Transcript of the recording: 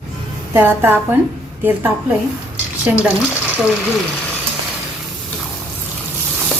तर आता आपण तेल तापलंय, शेंगदाणे तळून घेऊया.